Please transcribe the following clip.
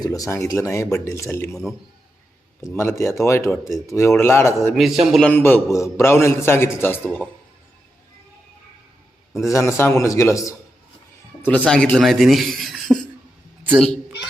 तुला सांगितलं नाही बड्डेला चालली म्हणून, पण मला ते आता वाईट वाटतंय. तू एवढं लाडाचा, मी शंभूला आणि ब्राउनेला तर सांगितलंच असतं बाबा, म्हणजे त्यांना सांगूनच गेलो असतो. तुला सांगितलं नाही तिने. चल.